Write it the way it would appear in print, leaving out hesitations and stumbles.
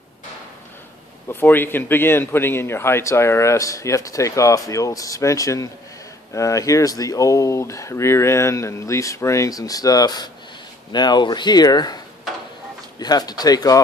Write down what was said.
Before you can begin putting in your Heidts IRS, you have to take off the old suspension. Here's the old rear end and leaf springs and stuff. Now over here, you have to take off.